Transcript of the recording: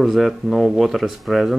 That no water is present.